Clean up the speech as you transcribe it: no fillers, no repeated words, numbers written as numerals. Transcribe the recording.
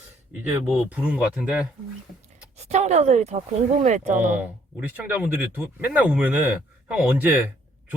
이제 뭐 부른 것 같은데. 시청자들이 다 궁금해했잖아. 우리 시청자분들이 맨날 오면은 형 언제?